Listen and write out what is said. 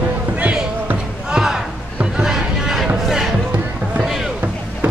We are the 99%.